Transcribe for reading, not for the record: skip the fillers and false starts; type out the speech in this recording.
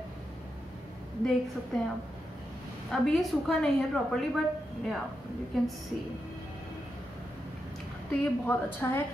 देख सकते हैं आप। अभी ये सूखा नहीं है properly, but yeah you can see. तो ये बहुत अच्छा है।